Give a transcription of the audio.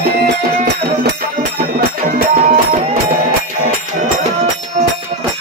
(no speech)